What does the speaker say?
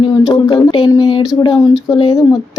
ఒక 10 మినిట్స్ కూడా ఉంచుకోలేదు. మొత్తం.